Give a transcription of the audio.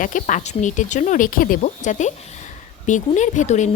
এটাকে 5 মিনিটের জন্য রেখে দেবো, যাতে বেগুনের ভেতরে।